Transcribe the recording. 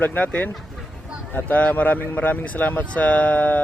Vlog natin. At maraming maraming salamat sa